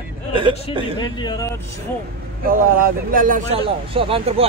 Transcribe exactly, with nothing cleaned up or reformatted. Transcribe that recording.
داكشي اللي بان لي راه الشخو. والله العظيم. لا لا ان شاء الله، شوف غنضربوا.